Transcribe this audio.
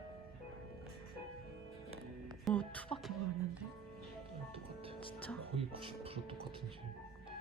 너무 투박해 보였는데? 똑같아. 진짜? 거의 90% 똑같은 집.